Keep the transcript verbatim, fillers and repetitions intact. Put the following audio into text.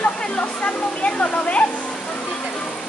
Lo que lo están moviendo, ¿lo ves?